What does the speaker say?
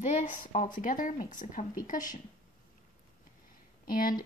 This all together makes a ComfyCushion. And